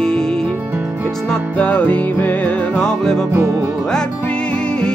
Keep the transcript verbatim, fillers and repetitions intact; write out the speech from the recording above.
It's not the leaving of Liverpool that